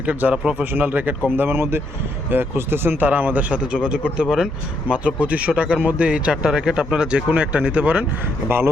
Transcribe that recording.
যারা professional racket কম দামের মধ্যে খুঁজতেছেন তারা আমাদের সাথে যোগাযোগ করতে পারেন। মাত্র 2500 টাকার মধ্যে এই চারটা র্যাকেট আপনারা যে কোনো একটা নিতে পারেন। ভালো।